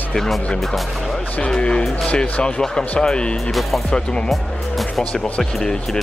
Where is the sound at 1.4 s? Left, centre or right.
Centre.